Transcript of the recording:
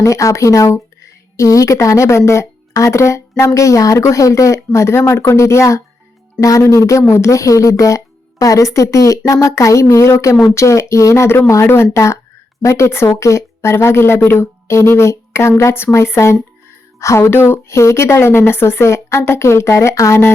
ಅಭಿನವ್. ಈಗ ತಾನೇ ಬಂದೆ, ಆದ್ರೆ ನಮ್ಗೆ ಯಾರಿಗೂ ಹೇಳ್ದೆ ಮದುವೆ ಮಾಡ್ಕೊಂಡಿದ್ಯಾ? ನಾನು ನಿನಗೆ ಮೊದಲೇ ಹೇಳಿದ್ದೆ, ಪರಿಸ್ಥಿತಿ ನಮ್ಮ ಕೈ ಮೀರೋಕೆ ಮುಂಚೆ ಏನಾದ್ರೂ ಮಾಡು ಅಂತ. But it's okay, ಪರವಾಗಿಲ್ಲ ಬಿಡು. Anyway, congrats my son. ಹೌದು, ಹೇಗಿದ್ದಾಳೆ ನನ್ನ ಸೊಸೆ ಅಂತ ಕೇಳ್ತಾರೆ ಆನಂದ್.